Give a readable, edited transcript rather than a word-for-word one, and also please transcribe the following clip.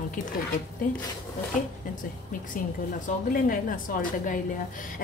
कितको कोत्ता तें. ओके, चोय मिक्सिंग केलां, सगलें घायलां, सॉल्ट घायल्या.